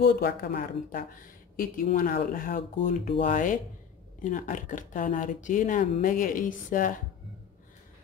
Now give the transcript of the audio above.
Waa ka maarantaa. 8 in 1 aa la dhahaa, gold waaye. Inaa arki kartaanaa rajeynaa magaciisa.